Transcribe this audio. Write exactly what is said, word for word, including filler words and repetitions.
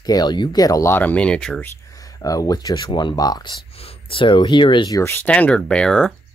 Scale. You get a lot of miniatures uh, with just one box. So here is your standard bearer.